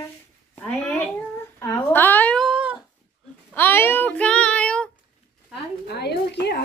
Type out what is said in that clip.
आए आओ। आयो आयो, कहाँ आयो? आयो के?